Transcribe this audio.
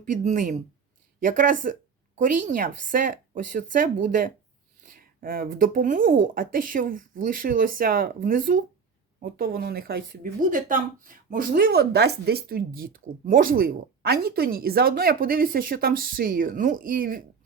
Під ним. Якраз коріння, все ось оце буде в допомогу, а те, що лишилося внизу, ото воно нехай собі буде там. Можливо, дасть десь тут дітку. Можливо. А ні, то ні. І заодно я подивлюся, що там з шиєю. Ну і.